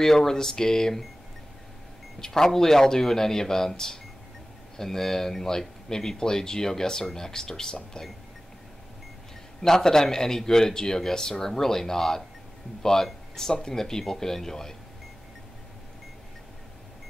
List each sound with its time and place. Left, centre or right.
0.0 s a man's voice: centre
2.1 s a man's voice: centre
9.6 s a man's voice: centre